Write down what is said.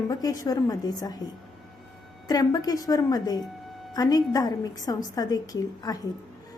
त्र्यंबकेश्वरमध्येच आहे. त्र्यंबकेश्वरमध्ये अनेक धार्मिक संस्था देखील आहेत.